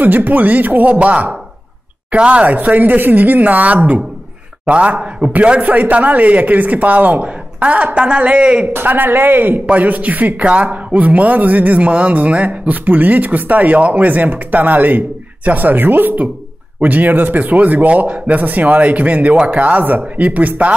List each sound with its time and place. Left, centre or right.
0.0 s speech: right
8.7 s speech: right